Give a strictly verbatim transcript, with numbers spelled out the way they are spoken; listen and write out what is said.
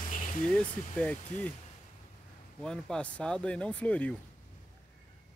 Que esse pé aqui, o ano passado, aí não floriu.